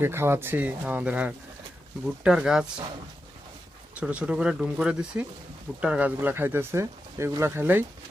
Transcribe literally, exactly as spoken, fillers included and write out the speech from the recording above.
খাওয়াচ্ছি আমাদের আর ভুট্টার গাছ ছোট ছোট করে ডুম করে দিছি, ভুট্টার গাছগুলা খাইতেছে। এগুলা খাইলেই।